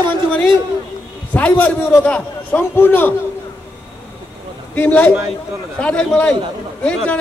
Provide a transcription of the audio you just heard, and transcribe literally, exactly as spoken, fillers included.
भन्छु भने साइबर ब्युरोका सम्पूर्ण टिमलाई, साथै मलाई एकजना।